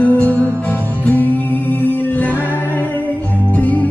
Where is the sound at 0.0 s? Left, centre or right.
Left.